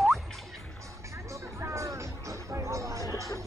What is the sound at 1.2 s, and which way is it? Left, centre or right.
Music, right.